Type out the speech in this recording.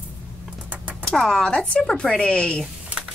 Aw, that's super pretty.